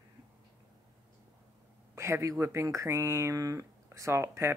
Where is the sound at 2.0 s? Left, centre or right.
Right.